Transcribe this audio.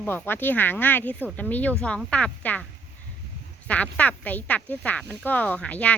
บอกว่าที่หาง่ายที่สุดมีอยู่สองตับจ้ะ สามตับแต่อีตับที่สามมันก็หายาก